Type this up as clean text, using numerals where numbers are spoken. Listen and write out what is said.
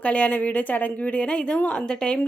கல்யாண வீடு, சடங்கு வீடு, ஏன்னா இதுவும் அந்த டைமில்.